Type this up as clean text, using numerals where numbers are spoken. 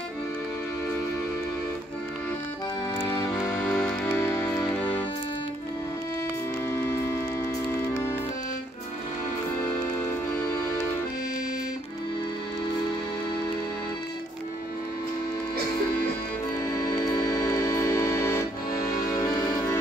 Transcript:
(no speech)